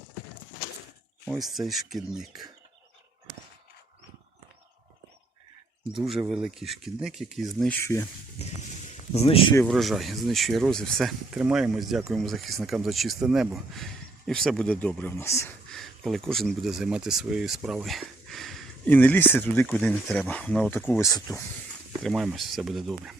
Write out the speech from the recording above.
Ось цей шкідник. Дуже великий шкідник, який знищує врожай, знищує рози. Все. Тримаємось, дякуємо захисникам за чисте небо. І все буде добре в нас, коли кожен буде займатися своєю справою. І не лізти туди, куди не треба, на отаку висоту. Тримаємось, все буде добре.